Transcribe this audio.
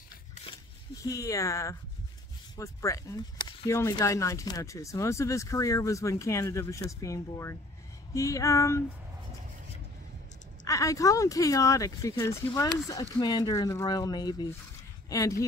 He was Breton. He only died in 1902, so most of his career was when Canada was just being born. He, I call him chaotic because he was a commander in the Royal Navy, and he